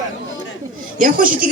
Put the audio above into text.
Я хочу тільки.